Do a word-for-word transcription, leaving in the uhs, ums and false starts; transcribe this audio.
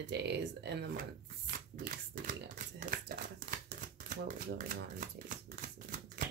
The days and the months, weeks leading up to his death. What was going on in the days, weeks, and months?